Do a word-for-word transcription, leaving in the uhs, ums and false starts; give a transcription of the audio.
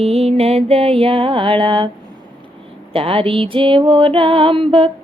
દીન દયાળા. તારી જેવો રામ ભક્ત.